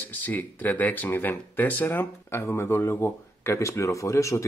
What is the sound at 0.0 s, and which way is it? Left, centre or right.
Speech, left.